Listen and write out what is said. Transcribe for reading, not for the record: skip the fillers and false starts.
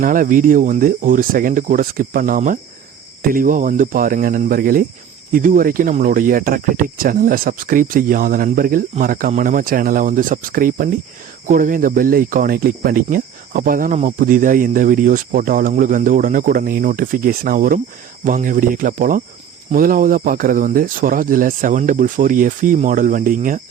அதனால் வீடியோ வந்து ஒரு செகண்டு கூட ஸ்கிப் பண்ணாமல் தெளிவாக வந்து பாருங்கள் நண்பர்களே. இதுவரைக்கும் நம்மளுடைய டிராக்டர்டெக் சேனலை சப்ஸ்கிரைப் செய்யாத நண்பர்கள் மறக்காம நம்ம சேனலை வந்து சப்ஸ்கிரைப் பண்ணி கூடவே இந்த பெல் ஐக்கானை கிளிக் பண்ணிக்கங்க. அப்போ தான் நம்ம புதிதாக எந்த வீடியோஸ் போட்டாலும் உங்களுக்கு வந்து உடனுக்குடனே நோட்டிஃபிகேஷனாக வரும். வாங்க வீடியோக்குள்ள போகலாம். முதலாவதாக பார்க்குறது வந்து ஸ்வராஜில் 744 FE model வண்டிங்க.